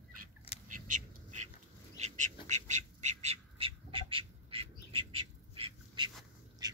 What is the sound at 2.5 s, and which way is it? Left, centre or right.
Bird, right.